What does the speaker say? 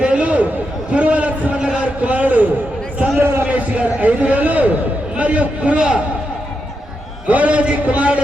వేలు, కురువ లక్ష్మణ గారి కుమారుడు చంద్ర రమేష్ గారు 5,000 మరియు కురువ గౌరవజీ కుమారుడు.